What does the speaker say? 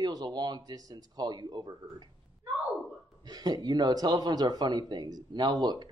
Was a long-distance call you overheard. No! You know, telephones are funny things. Now look,